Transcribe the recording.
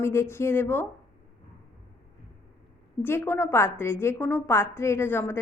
আমি দেখিয়ে দেব। যে কোনো পাত্রে এটা জমাতে।